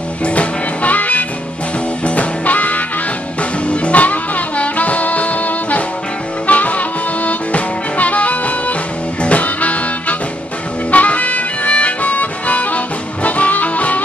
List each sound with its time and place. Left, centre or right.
0.2 s music: left